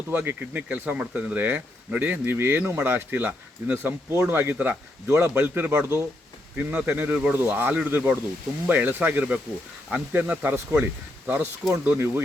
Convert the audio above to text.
ಅದ್ಭುತವಾಗಿ ಕಿಡ್ನಿ ಕೆಲಸ ಮಾಡ್ತದೆ ಅಂದರೆ ನೋಡಿ, ನೀವೇನು ಮಾಡೋ ಅಷ್ಟಿಲ್ಲ. ಇನ್ನು ಸಂಪೂರ್ಣವಾಗಿ ಈ ಥರ ಜೋಳ ಬಲ್ತಿರಬಾರ್ದು, ತಿನ್ನೋ ತೆನೆ ಇರಬಾರ್ದು, ಹಾಲು ಹಿಡಿದಿರಬಾರ್ದು, ತುಂಬ ಎಳಸಾಗಿರಬೇಕು. ಅಂತೆನ್ನ ತರಿಸ್ಕೊಳ್ಳಿ. ತರಿಸ್ಕೊಂಡು ನೀವು.